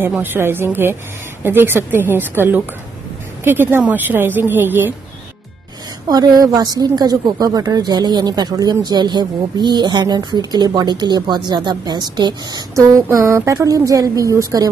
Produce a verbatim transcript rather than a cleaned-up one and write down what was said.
Moisturising है। देख सकते हैं इसका लुक कि कितना मॉइस्चराइजिंग है ये। और वासलीन का जो cocoa butter jail है यानी पेट्रोलियम जेल है, वो भी hand and feet के लिए, बॉडी के लिए बहुत ज़्यादा बेस्ट है। तो पेट्रोलियम जेल भी यूज़ करें।